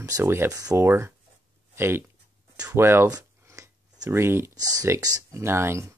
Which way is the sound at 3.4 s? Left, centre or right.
Right.